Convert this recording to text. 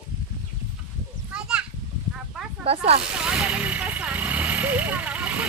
Basah. Basah.